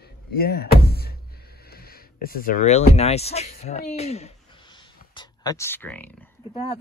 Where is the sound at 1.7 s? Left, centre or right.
Left.